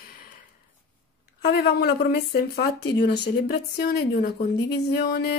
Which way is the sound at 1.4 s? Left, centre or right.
Left.